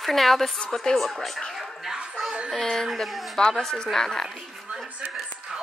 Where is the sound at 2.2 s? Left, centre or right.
Centre.